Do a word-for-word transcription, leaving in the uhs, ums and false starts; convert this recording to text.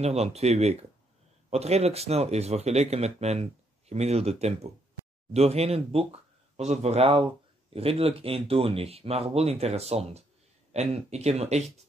Dan twee weken. Wat redelijk snel is vergeleken met mijn gemiddelde tempo. Doorheen het boek was het verhaal redelijk eentonig, maar wel interessant. En ik heb me echt.